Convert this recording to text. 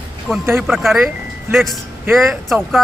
कोणत्याही प्रकारे फ्लेक्स हे चौकात.